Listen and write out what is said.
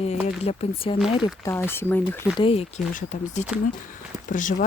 Як для пенсіонерів та сімейних людей, які вже там з дітьми проживають.